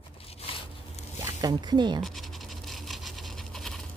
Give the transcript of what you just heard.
약간 크네요.